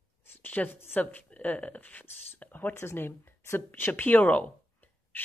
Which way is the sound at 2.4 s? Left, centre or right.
Left.